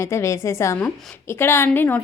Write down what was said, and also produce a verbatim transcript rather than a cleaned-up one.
అయితే వేసేసాము. ఇక్కడ అండి.